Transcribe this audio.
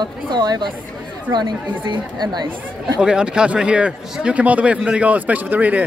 So I was running easy and nice. Okay, on to Catherine here. You came all the way from Donegal, especially for the relay.